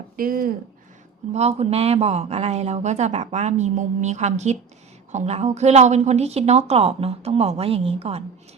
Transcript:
ดื้อ คุณพ่อคุณแม่บอกอะไรเราก็จะแบบว่ามีมุมมีความคิดของเรา คือเราเป็นคนที่คิดนอกกรอบเนาะต้องบอกว่าอย่างนี้ก่อน